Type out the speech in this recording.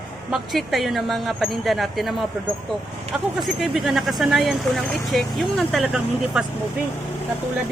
Mag-check tayo ng mga paninda natin, ng mga produkto. Ako kasi, kaibigan, nakasanayan ko nang i-check yung nang talagang hindi fast moving. Katulad